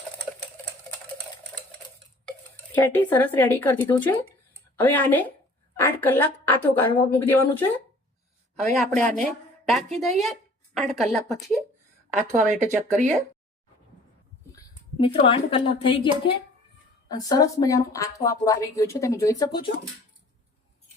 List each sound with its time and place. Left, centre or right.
2.7 s a man's voice: centre
12.3 s speech: right
15.0 s speech: centre